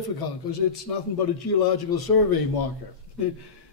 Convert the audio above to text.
Difficult because it's nothing but a geological survey marker.